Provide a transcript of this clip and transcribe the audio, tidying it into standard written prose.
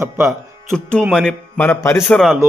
తప్ప చుట్టూ మన పరిసరాల్లో.